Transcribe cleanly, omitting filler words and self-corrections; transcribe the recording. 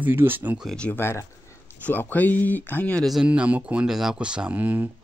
Videos ɗinku ya je viral. So akwai hanya da zan nuna muku wanda za ku samu.